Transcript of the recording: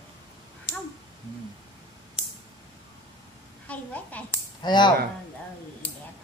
Không. Hay quá trời. Hay không? Trời ơi, đẹp.